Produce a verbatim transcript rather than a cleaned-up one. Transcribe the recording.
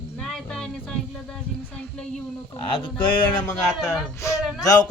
नाही, ताईने सांगितलं, दाजीने सांगितलं येऊ नको म्हणून. अगं कळलं ना मग आता. कळलं ना? जाऊ.